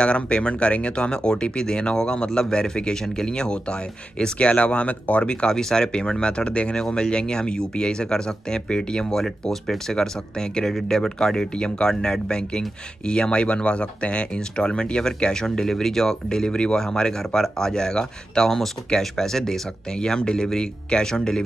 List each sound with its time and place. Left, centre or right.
0.0 s speech: left
5.3 s speech: centre